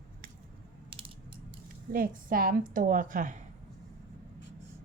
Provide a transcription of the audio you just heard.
เลขสามตัวค่ะ